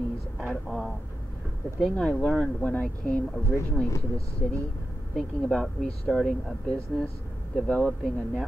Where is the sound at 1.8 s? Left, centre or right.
Centre.